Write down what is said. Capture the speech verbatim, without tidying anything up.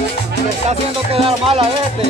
Le está haciendo quedar mal a este.